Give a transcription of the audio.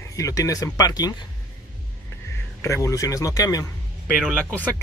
Y lo tienes en parking, revoluciones no cambian. Pero la cosa